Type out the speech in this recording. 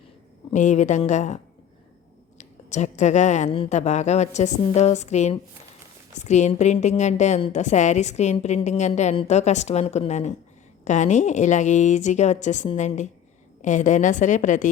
ఈ విధంగా చక్కగా ఎంత బాగా వచ్చేసిందో. స్క్రీన్ ప్రింటింగ్ అంటే ఎంత, శారీ స్క్రీన్ ప్రింటింగ్ అంటే ఎంతో కష్టం అనుకున్నాను, కానీ ఇలాగ ఈజీగా వచ్చేసిందండి. ఏదైనా సరే ప్రతి.